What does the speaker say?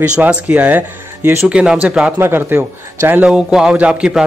विश्वास किया है, यीशु के नाम से प्रार्थना करते हो, चाहे लोगों को आज आपकी प्रार्थना।